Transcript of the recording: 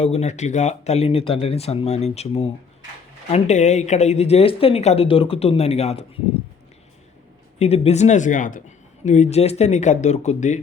అగునట్లుగా తల్లిని తండ్రిని సన్మానించుము. అంటే ఇక్కడ ఇది చేస్తే నీకు అది దొరుకుతుందని కాదు, ఇది బిజినెస్ కాదు. నువ్వు ఇది చేస్తే నీకు అది దొరుకుద్ది.